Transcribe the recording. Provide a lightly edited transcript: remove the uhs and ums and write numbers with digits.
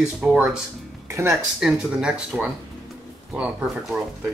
These boards connects into the next one. Well, in a perfect world, they